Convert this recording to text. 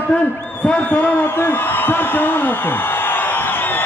Hatin, ser seran hatin, ser çavan hatin.